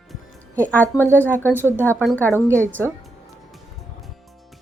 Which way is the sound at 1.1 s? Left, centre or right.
Centre.